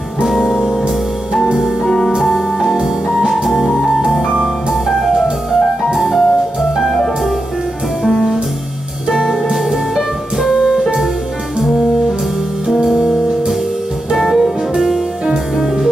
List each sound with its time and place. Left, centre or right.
0.2 s music: centre
1.9 s music: centre
2.3 s music: centre
5.9 s music: centre
9.1 s music: centre
12.8 s music: centre
14.1 s music: centre